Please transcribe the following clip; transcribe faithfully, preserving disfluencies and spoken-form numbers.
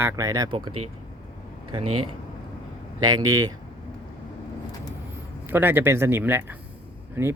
ากอะไรได้ปกติ คันนี้ แรงดี ก็น่าจะเป็นสนิมแหละ อันนี้